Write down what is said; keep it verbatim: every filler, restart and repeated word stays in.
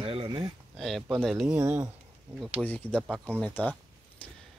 Panela, né? É, panelinha, né? Uma coisa que dá pra comentar.